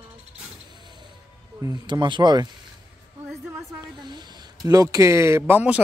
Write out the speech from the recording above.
Está más suave. Con este más suave también. Lo que vamos a